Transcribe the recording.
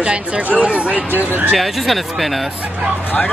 Giant circle. Yeah, it's just gonna spin us.